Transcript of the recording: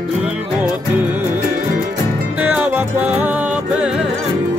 Yvoty nde avakuápe.